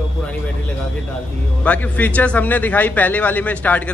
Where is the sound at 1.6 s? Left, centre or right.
Centre.